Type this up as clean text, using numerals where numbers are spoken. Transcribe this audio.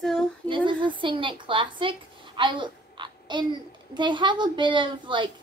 So this is a Signet Classic. And they have a bit of like